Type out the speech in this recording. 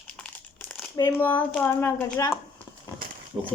Benim bu kararım arkadaşlar.